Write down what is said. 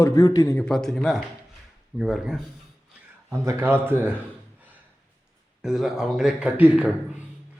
ஒரு பியூட்டி நீங்கள் பார்த்தீங்கன்னா இங்கே பாருங்க, அந்த காலத்து இதில் அவங்களே கட்டியிருக்காங்க.